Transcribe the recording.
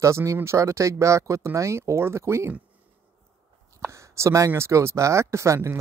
Doesn't even try to take back with the knight or the queen. So Magnus goes back, defending